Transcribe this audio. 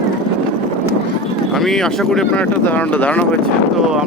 আমি আশা করি আপনার একটা ধারণা হয়েছে। তো।